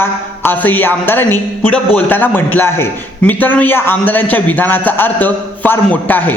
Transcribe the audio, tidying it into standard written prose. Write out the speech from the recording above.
असं या आमदारांनी पुढे बोलताना म्हटलं आहे. मित्रांनो, या आमदारांच्या विधानाचा अर्थ फार मोठा आहे.